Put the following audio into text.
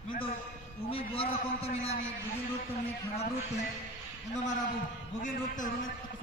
Mendo umi buar rokom te mena, mid bugin rup te, mid kharap rup te. Endo mar abu bugin rup te urume.